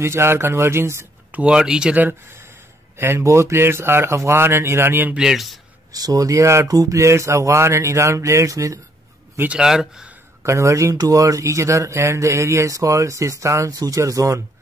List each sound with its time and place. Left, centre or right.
0.0 s speech: right
1.3 s speech: centre
3.0 s speech: right
5.1 s a man's voice: centre
5.9 s speech: right
9.6 s speech: centre
10.4 s speech: right